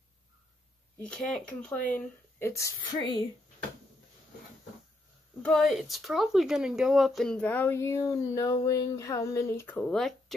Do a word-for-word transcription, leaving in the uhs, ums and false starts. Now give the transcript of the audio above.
You can't complain, it's free. But it's probably gonna go up in value knowing how many collectors.